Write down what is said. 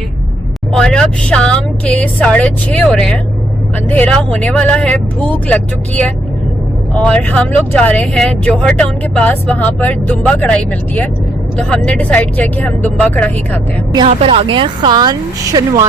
और अब शाम के 6:30 हो रहे हैं, अंधेरा होने वाला है, भूख लग चुकी है और हम लोग जा रहे हैं जौहर टाउन के पास, वहाँ पर दुम्बा कढ़ाई मिलती है, तो हमने डिसाइड किया कि हम दुम्बा कढ़ाई खाते हैं। यहाँ पर आ गए हैं खान शनवानी।